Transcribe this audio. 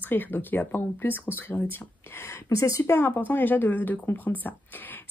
Donc il va pas en plus construire le tien. Donc c'est super important déjà de comprendre ça.